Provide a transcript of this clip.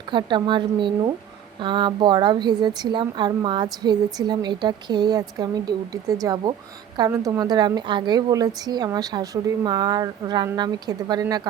খাট আমার মেনু। বড়া ভেজেছিলাম আর মাছ ভেজেছিলাম, এটা খেয়েই আজকে আমি ডিউটিতে যাব। কারণ তোমাদের আমি আগেই বলেছি আমার শাশুড়ি মার রান্না আমি খেতে পারি না।